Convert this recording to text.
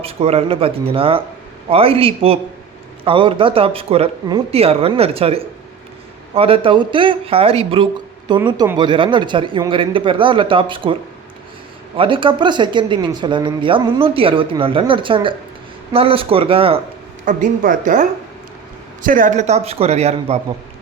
ஸ்கோரர்னு பார்த்தீங்கன்னா oily Pope, அவர் தான் top scorer, 106 run அடித்தார். அதை தவிர்த்து Harry Brook 99 run அடித்தார். இவங்க ரெண்டு பேர் தான் அதில் டாப் ஸ்கோர். அதுக்கப்புறம் செகண்ட் இன்னிங்ஸில் இந்தியா 364 ரன் அடித்தாங்க. நல்ல ஸ்கோர் தான் அப்படின்னு பார்த்தா, சரி, அதில் டாப் ஸ்கோரர் யாருன்னு பார்ப்போம்.